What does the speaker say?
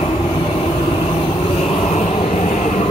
(no speech)